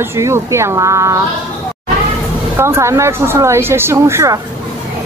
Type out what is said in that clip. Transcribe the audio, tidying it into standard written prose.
局又变啦。刚才卖出去了一些西红柿。